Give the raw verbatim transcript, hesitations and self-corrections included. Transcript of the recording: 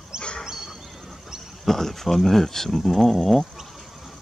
But if I move some more,